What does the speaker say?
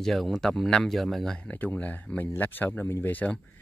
Giờ cũng tầm 5 giờ mọi người. Nói chung là mình lắp sớm rồi mình về sớm.